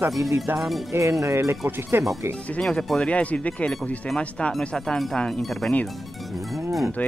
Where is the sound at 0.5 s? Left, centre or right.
Centre.